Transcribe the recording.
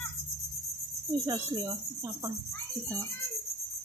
Uy, Ashley, oh. Tapang. Kita.